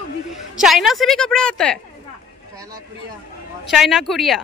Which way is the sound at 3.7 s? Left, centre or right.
Centre.